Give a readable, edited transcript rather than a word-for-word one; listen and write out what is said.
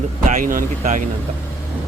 తాగినోనికి తాగినంత.